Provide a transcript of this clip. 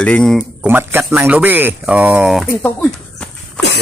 Galing kumatkat ng lubi. Oh.